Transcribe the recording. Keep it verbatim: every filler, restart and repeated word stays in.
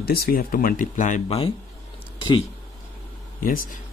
This we have to multiply by three. Yes.